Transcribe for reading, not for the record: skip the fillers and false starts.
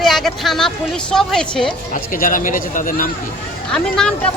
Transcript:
আগে থানা পুলিশ সব হয়েছে। আজকে যারা মেরেছে তাদের নাম কি? আমি নামটা।